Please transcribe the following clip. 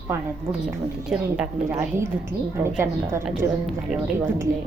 पाण्यात बुडवून ठेवलेली आहे. चिरून टाकलेली म्हणजे आधी धुतली आणि त्यानंतर चिरून झाल्यावरही धुतली.